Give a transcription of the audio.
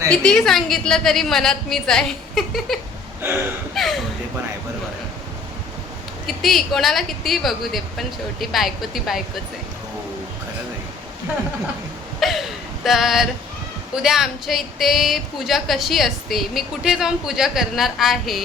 कितीही सांगितलं तरी मनात मीच आहे. हो, ते पण आहे, बरोबर आहे. किती कोणाला कितीही बघू दे, पण शेवटी बायको ती बायकोच आहे. हो, खरंच आहे. तर उद्या आमच्या इथे पूजा कशी असते, मी कुठे जाऊन पूजा करणार आहे.